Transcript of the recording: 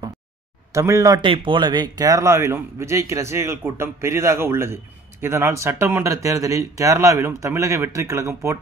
தமிழ்நாட்டை போலவே கேரளாவிலும் விஜய்க்கு ரசிகர்கள் கூட்டம் பெரிதாக உள்ளது. இதனால் சட்டமன்ற தேர்தலில் கேரளாவிலும் தமிழக வெற்றிக் கழகம்.